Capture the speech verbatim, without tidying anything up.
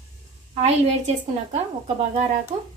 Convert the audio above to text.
Oil వేడి చేసుకున్నాక ఒక బగారాకు.